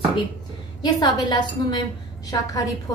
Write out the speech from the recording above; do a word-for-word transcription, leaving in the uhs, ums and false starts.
Ես ավելացնում եմ շաքարի։